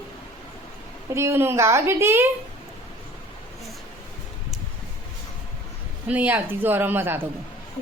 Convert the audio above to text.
રીવનું ઊંઘ આવે બેટી? નહીં આવતી, જો રમત આતો તો.